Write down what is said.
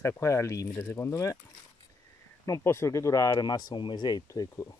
Questa qua è al limite, secondo me. Non possono che durare massimo un mesetto, ecco.